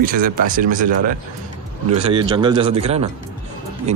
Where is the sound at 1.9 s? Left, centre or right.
Centre.